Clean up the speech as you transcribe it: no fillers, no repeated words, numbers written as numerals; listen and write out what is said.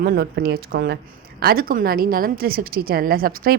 Note பண்ணி வச்சுக்கோங்க. அதுக்கு முன்னாடி நலம் 360 சேனலை சப்ஸ்கிரைப்.